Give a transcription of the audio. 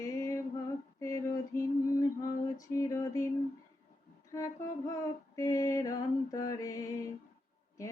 ভক্তের অধীন হও চিরদিন, থাকো ভক্তের অন্তরে।